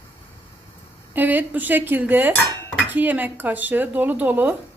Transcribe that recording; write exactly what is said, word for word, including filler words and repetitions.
Evet, bu şekilde iki yemek kaşığı dolu dolu.